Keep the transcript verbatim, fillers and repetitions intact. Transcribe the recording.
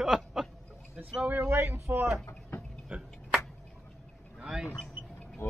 That's what we were waiting for. Nice.